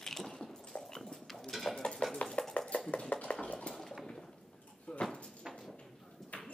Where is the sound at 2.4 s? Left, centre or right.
Left.